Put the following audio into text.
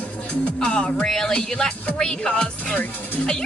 Oh, really? You let 3 cars through. Are you